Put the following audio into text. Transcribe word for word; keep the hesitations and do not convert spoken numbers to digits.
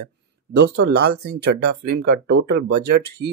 दोस्तों, लाल सिंह चड्ढा फिल्म का total budget ही।